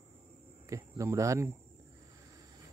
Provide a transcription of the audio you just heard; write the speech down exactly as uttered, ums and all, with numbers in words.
Oke, mudah-mudahan.